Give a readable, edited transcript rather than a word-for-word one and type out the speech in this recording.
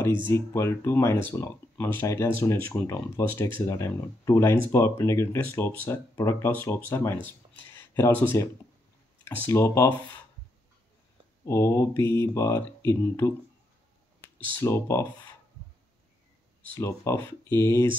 Is equal to -1 అవుతుంది. మనం straight lines నేర్చుకుంటాం first exercise ఆ టైంలో. Two lines perpendicular ఉంటే slopes are product of slopes are -1. Here also same, slope of OB bar into slope of AC.